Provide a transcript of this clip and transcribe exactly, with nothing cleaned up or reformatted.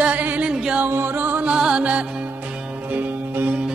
Elin gavurunanı.